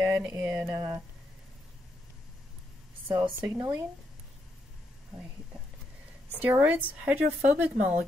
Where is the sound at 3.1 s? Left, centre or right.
Right.